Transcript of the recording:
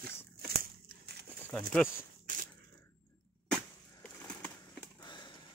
Gandos.